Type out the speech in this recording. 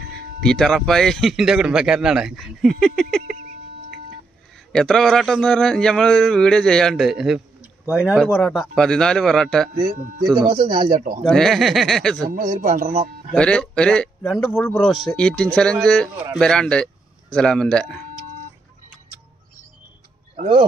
തീറ്ററപ്പായിന്റെ കുടുംബക്കാരനാണ്. എത്ര പൊറാട്ട എന്ന് പറഞ്ഞാൽ നമ്മൾ വീഡിയോ ചെയ്യാണ്ട് 14 പൊറോട്ട. 14 പൊറോട്ട. ഒരു രണ്ട് full broast. Eating challenge വരാണ്ട് സലാമിന്റെ. ഹലോ.